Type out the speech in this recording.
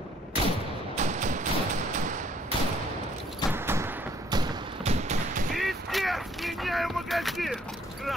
Пиздец! Меняю магазин!